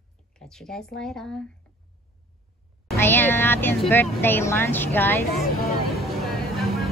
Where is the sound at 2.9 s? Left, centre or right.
Centre.